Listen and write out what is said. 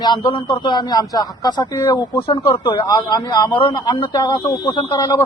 आंदोलन करतोय, आम्ही आमच्या हक्कासाठी उपोषण करतोय. आज आम्ही आमरण अन्न त्यागाचं उपोषण करायला.